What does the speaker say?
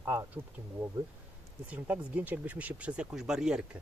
A czubkiem głowy jesteśmy tak zgięci, jakbyśmy się przez jakąś barierkę.